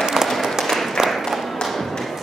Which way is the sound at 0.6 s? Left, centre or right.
Centre.